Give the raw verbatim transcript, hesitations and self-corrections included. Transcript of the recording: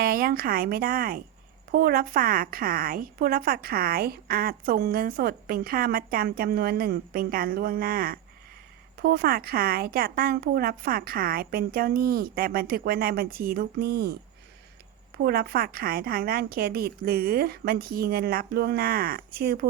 แต่ยังขายไม่ได้ ผู้รับฝากขาย ผู้รับฝากขายอาจส่งเงินสดเป็นค่ามัดจำจำนวนหนึ่งเป็นการล่วงหน้า ผู้ฝากขายจะตั้งผู้รับฝากขายเป็นเจ้าหนี้แต่บันทึกไว้ในบัญชีลูกหนี้ ผู้รับฝากขายทางด้านเครดิต หรือบัญชีเงินรับล่วงหน้า ชื่อผู้